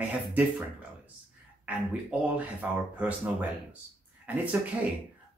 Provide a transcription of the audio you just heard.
May have different values, and we all have our personal values. And it's okay.